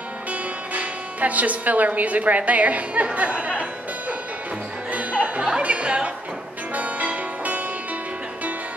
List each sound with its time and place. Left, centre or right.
0.3 s speech: right
4.9 s music: right
5.6 s speech: right
6.7 s music: right